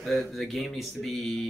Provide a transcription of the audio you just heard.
The game needs to be.